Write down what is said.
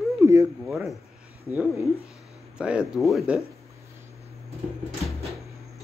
E agora? Eu, hein? Tá é doido, é?